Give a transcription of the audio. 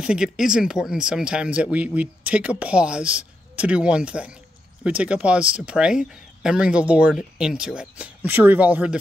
I think it is important sometimes that we take a pause to do one thing. We take a pause to pray and bring the Lord into it. I'm sure we've all heard the